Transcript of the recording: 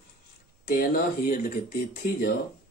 તેન હિ એટલે કે તેથી જ.